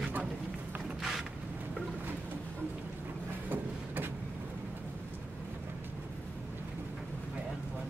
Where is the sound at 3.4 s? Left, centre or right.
Right.